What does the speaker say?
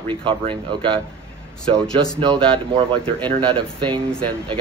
Recovering, okay? So just know that more of like their Internet of Things, and again,